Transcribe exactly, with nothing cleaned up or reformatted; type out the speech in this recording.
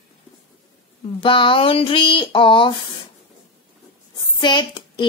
Boundary of set.